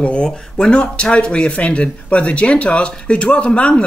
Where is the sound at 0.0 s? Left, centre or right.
Centre.